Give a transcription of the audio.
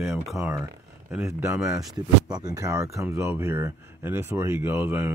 Damn car. And this dumbass, stupid fucking coward comes over here, and this is where he goes. I